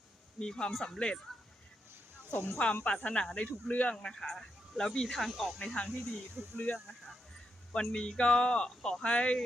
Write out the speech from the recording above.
มีความสำเร็จ สมความปรารถนาในทุกเรื่องนะคะ แล้วมีทางออกในทางที่ดีทุกเรื่องนะคะ วันนี้ก็ขอให้